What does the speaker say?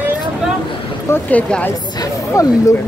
Okay guys, follow.